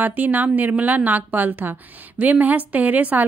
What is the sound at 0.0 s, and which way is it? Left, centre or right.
A woman's voice, right.